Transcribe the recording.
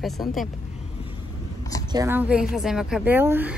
Faz tanto tempo que eu não venho fazer meu cabelo.